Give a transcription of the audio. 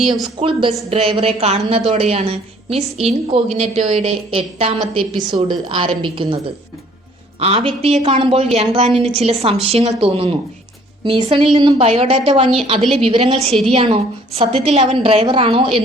School bus ഡ്രൈവറെ കാണുന്നതോടെയാണ് miss ഇൻകോഗ്നിറ്റോയുടെ 8ാമത്തെ episode ആരംഭിക്കുന്നത്. ആ വ്യക്തിയെ കാണുമ്പോൾ യാങ്റാനിന് ചില സംശയങ്ങൾ തോന്നുന്നു. മീസണിൽ നിന്നും ബയോഡാറ്റ വാങ്ങി അതിലെ വിവരങ്ങൾ ശരിയാണോ, സത്യത്തിൽ അവൻ ഡ്രൈവറാണോ?